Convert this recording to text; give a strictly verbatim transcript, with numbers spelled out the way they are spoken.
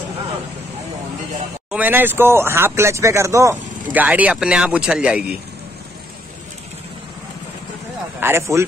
तो मैं ना इसको हाफ क्लच पे कर दो, गाड़ी अपने आप उछल जाएगी। अरे फुल।